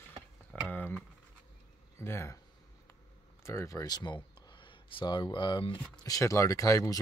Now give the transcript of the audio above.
Yeah, very, very small. So a shed load of cables.